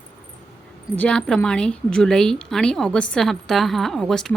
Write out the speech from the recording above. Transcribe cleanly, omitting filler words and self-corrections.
ज्याप्रमाणे जुलै आणि ऑगस्टचा हप्ता हा ऑगस्टमध्ये.